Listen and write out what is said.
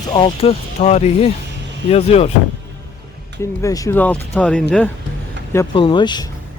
6 tarihi yazıyor. 1506 tarihinde yapılmış.